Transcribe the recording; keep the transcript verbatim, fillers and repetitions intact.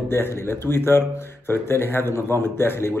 الداخلي لتويتر، فبالتالي هذا النظام الداخلي.